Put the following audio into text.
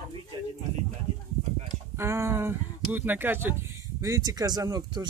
Видите, один налит, один будет накачивать. А, будет накачивать. Видите, казанок тоже.